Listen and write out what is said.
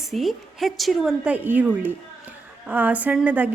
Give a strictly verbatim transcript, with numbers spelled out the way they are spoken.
ಹೆಚ್ಚಿರುವಂಥ ಈರುಳ್ಳಿ ಸಣ್ಣದಾಗಿ.